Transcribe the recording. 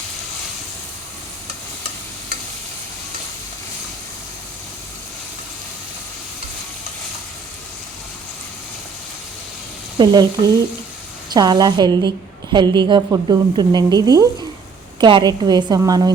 పిల్లలకి చాలా హెల్దీగా ఫుడ్ ఉంటుందండి ఇది. క్యారెట్ వేసాం మనం.